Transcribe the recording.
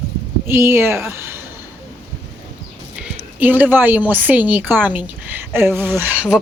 І вливаємо синій камінь в